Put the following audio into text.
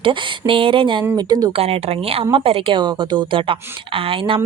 നേരെ ഞാൻ മുറ്റം തൂക്കാനായിട്ട് ഇറങ്ങി. അമ്മ പെരയ്ക്കൊക്കെ തൂത്തു കേട്ടോ. ഇന്ന്.